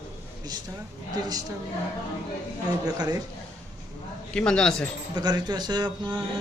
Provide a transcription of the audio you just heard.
20টা 30টা এই বেকাৰীৰ। কিমানজন আছে? বেকাৰীটো আছে আপোনাৰ।